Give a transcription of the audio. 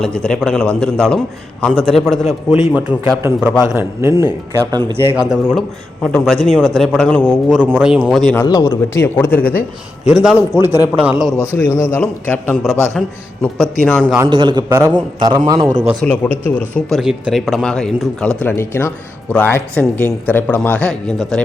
4-5 திரைப்படங்கள் வந்திருந்தாலும் அந்த திரைப்படத்தில் கூலி மற்றும் கேப்டன் பிரபாகரன் நின்று கேப்டன் விஜயகாந்த் அவர்களும் மற்றும் ரஜினியோட திரைப்படங்களும் ஒவ்வொரு முறையும் மோதி நல்ல ஒரு வெற்றியை கொடுத்துருக்குது. இருந்தாலும் கூலி திரைப்படம் நல்ல ஒரு வசூல் இருந்திருந்தாலும் கேப்டன் பிரபாகரன் 34 ஆண்டுகளுக்கு பிறகும் தரமான ஒரு வசூலை கொடுத்து ஒரு சூப்பர் ஹிட் திரைப்படமாக இன்றும் களத்தில் நிற்கினா ஒரு ஆக்ஷன் கிங் திரைப்படமாக இந்த.